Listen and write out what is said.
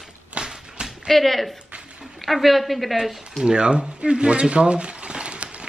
It is. I really think it is. Yeah? What's it called?